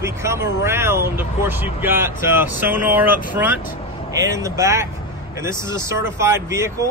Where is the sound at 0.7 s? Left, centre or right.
Centre.